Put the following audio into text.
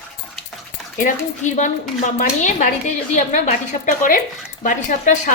এরকম ক্ষীর বানিয়ে বাড়িতে যদি আপনার পাটিসাপটা করেন, পাটিসাপটার।